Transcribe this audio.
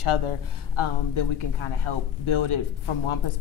Other, then we can kind of help build it from one perspective.